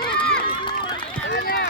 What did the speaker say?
Саня!